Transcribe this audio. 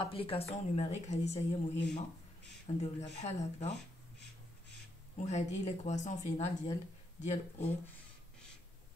Application numérique، هذه هي مهمة، نديرو لها بحال هكذا. وهذه l'équation finale ديال O.